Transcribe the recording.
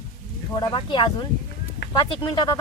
थोडा बाकी आहे अजून 5-1 मिनिटात आता.